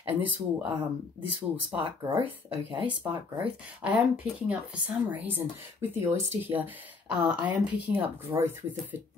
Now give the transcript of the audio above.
And this will spark growth, okay? Spark growth. I am picking up, for some reason, with the oyster here, I am picking up growth with the